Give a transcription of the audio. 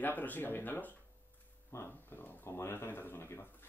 Pero sigue habiéndolos. Bueno, pero con monedas también te haces un equipazo.